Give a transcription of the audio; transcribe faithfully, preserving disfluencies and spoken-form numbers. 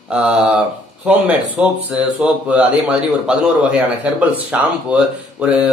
Homemade soaps, soap, அதே மாதிரி ஒரு பதினோரு வகையான ஹெர்பல் ஷாம்பு, ஒரு.